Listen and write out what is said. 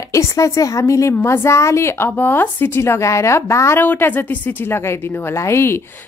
यसलाई चाहिँ हामीले मजाले अब सिटी लगाएर 12वटा जति सिटी लगाइदिनु होला है।